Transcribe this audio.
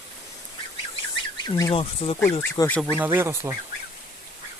Не знаю, що це за колір, чекаю, щоб вона виросла.